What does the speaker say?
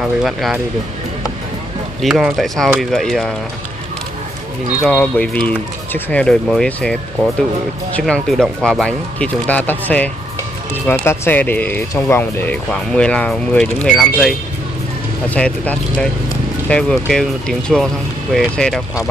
Mới vặn ga đi được. Lý do tại sao vì vậy là lý do bởi vì chiếc xe đời mới sẽ có chức năng tự động khóa bánh khi chúng ta tắt xe. Khi chúng ta tắt xe để trong vòng để khoảng 10 đến 15 giây là xe tự tắt. Đây, xe vừa kêu một tiếng chuông xong về xe đã khóa bánh.